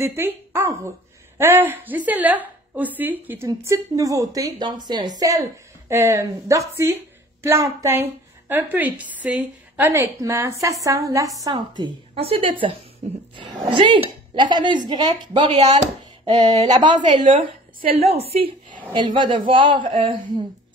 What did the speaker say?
Été en route. J'ai celle-là aussi, qui est une petite nouveauté. Donc, c'est un sel d'ortie, plantain, un peu épicé. Honnêtement, ça sent la santé. Ensuite de ça, j'ai la fameuse grecque boréale. La base est là. Celle-là aussi, elle va devoir...